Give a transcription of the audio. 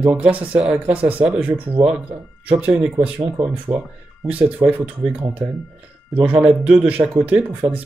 Donc grâce à ça, je vais pouvoir, j'obtiens une équation, encore une fois, où cette fois il faut trouver grand N. Et donc j'enlève 2 de chaque côté pour faire